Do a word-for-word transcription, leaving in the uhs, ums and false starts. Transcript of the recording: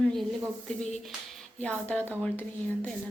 ಎಲ್ಲಿಗೆ ಹೋಗ್ತೀವಿ, ಯಾವ ಥರ ತೊಗೊಳ್ತೀನಿ ಏನಂತ ಎಲ್ಲ.